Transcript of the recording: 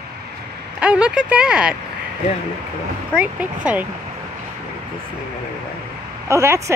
Oh, look at that. Yeah, great big thing. Oh, that's